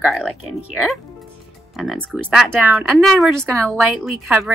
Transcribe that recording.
Garlic in here, and then squeeze that down. And then we're just gonna lightly cover